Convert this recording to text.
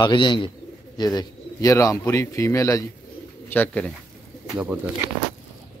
भाग जाएंगे। ये देख, ये रामपुरी फीमेल है जी, चेक करें, ज़बरदस्त।